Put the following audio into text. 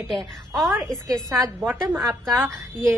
है। और इसके साथ बॉटम आपका ये।